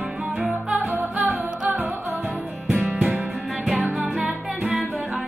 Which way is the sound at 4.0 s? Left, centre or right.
Centre.